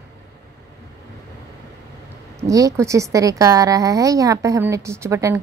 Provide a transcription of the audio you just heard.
ये कुछ इस तरह का आ रहा है। यहाँ पे हमने टिच बटन।